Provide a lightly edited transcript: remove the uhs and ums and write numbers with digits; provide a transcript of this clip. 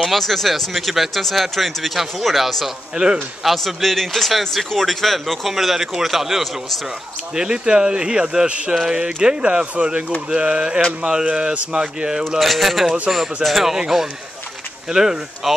Om man ska säga så mycket bättre än så här tror jag inte vi kan få det alltså. Eller hur? Alltså blir det inte svenskt rekord ikväll, då kommer det där rekordet aldrig att slås tror jag. Det är lite hedersgrej där för den gode Elmar Smagg Ola Olausson, på att säga, Engholm. Eller hur? Ja.